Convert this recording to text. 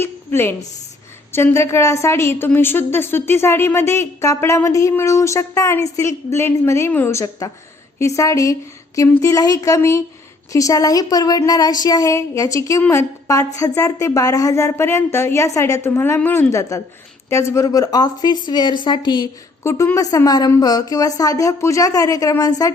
Blends चंद्रकळा sari तुम्ही शुद्ध सुती साडीमध्ये, कापडामध्येही मिळवू शकता आणि सिल्क ब्लेंड्समध्येही मिळवू शकता. ही साडी किमतीलाही कमी, खिशालाही परवडणार अशी आहे. याची किंमत 5000 ते 12,000पर्यंत या साड्या तुम्हाला मिळून जातात. त्याचबरोबर ऑफिस वेअरसाठी, कुटुंब समारंभ किंवा साध्या पूजा कार्यक्रमांसाठी.